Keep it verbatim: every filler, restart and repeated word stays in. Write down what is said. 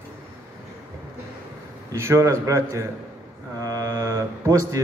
Еще раз, братья, после.